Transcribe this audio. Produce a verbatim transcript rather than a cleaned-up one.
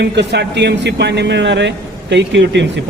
नेमकं साठ T M C पाणी मिळणार आहे का एक T M C?